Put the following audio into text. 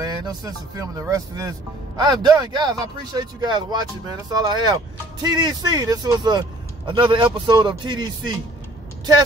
Man, no sense of filming the rest of this. I am done, guys. I appreciate you guys watching, man. That's all I have. TDC. This was another episode of TDC. Test.